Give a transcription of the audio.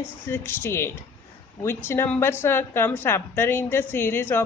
68. Which numbers comes after in the series of